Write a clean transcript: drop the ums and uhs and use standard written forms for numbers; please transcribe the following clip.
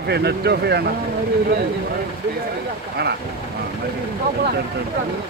Net off ചെയ്യണം. ആണോ? ആ, എന്നാ ശരി. എടുത്ത് എടുത്ത്.